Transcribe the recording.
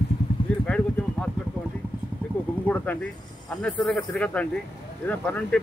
మీరు బయటకు వచ్చే మాస్క్ పెట్టుకోండి, ఎక్కువ గుమికూడదండి, అన్నెసరిగా తిరగద్దండి. ఏదైనా పని ఉంటే.